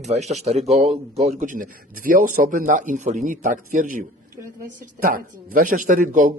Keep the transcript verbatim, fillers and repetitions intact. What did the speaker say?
dwadzieścia cztery go, go, godziny. Dwie osoby na infolinii tak twierdziły. Że dwadzieścia cztery Tak, godziny. dwadzieścia cztery go,